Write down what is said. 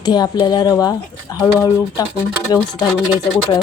इथे आपल्याला रवा हळूहळू टाकून व्यवस्थित हलवून घ्यायचा, घोटाळा.